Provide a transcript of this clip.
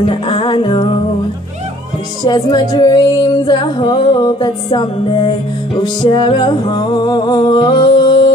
I know. He shares my dreams. I hope that someday we'll share a home.